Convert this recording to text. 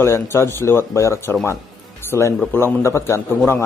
Kalian charge lewat bayar caruman. Selain berpeluang mendapatkan pengurangan.